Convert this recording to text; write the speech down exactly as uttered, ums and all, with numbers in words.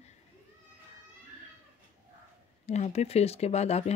यहाँ पे। फिर उसके बाद आप यहाँ।